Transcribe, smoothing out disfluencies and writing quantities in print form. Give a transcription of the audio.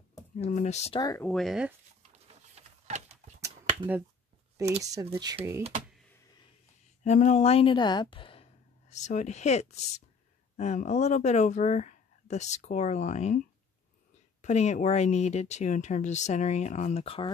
And I'm going to start with the base of the tree, and I'm going to line it up so it hits a little bit over the score line, putting it where I needed to in terms of centering it on the card.